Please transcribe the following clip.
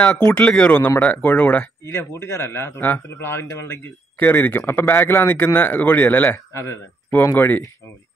ആ കൂട്ടിൽ കയറുമോ നമ്മുടെ കോഴിയുടെ കൂടെ? ഇല്ല, കൂട്ടുകാരല്ല, പ്ലാവിന്റെ മണ്ടയ്ക്ക് കയറിയിരിക്കും. അപ്പം ബാക്കിലാ നിൽക്കുന്ന കോഴിയല്ലേ അല്ലേ? അതെ അതെ, പൂവൻ കോഴി.